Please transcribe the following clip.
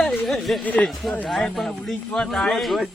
જાય પણ ઉડી ચો જાય.